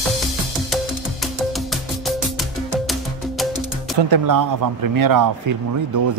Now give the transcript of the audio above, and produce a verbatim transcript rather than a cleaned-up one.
Suntem la avantpremiera filmului.